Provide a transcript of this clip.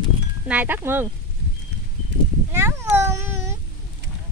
Này tắt mương. Nấu.